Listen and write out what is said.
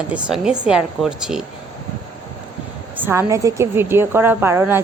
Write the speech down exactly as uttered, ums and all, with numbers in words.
আপনাদের সঙ্গে শেয়ার করছি। সামনে থেকে ভিডিও করা বারণ।